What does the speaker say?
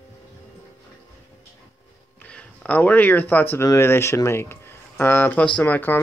What are your thoughts of the movie they should make? Post in my comments.